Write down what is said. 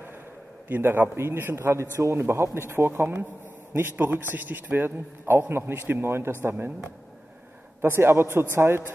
die in der rabbinischen Tradition überhaupt nicht vorkommen, nicht berücksichtigt werden, auch noch nicht im Neuen Testament, dass sie aber zur Zeit